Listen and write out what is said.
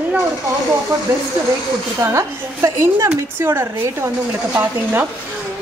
ஒரு combo offer best rate கொடுத்துருக்காங்க. இப்போ இந்த மிக்சியோட ரேட் வந்து உங்களுக்கு பார்த்தீங்கன்னா